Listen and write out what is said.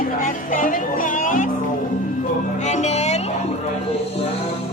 And seven cross and then.